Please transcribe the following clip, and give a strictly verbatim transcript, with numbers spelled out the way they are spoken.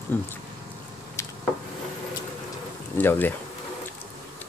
Ừ. Dẻo dẻo.